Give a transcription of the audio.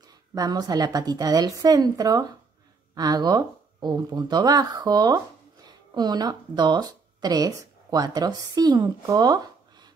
Vamos a la patita del centro, hago un punto bajo, 1, 2, 3, 4, 5.